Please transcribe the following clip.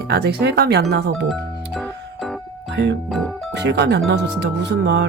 아직 실감이 안 나서 실감이 안 나서 진짜 무슨 말.